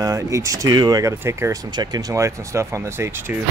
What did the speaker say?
H2. I got to take care of some check engine lights and stuff on this H2.